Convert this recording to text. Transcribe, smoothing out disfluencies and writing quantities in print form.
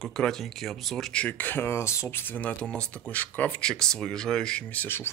Такой кратенький обзорчик. Собственно, это у нас такой шкафчик с выезжающимися шуфлядками.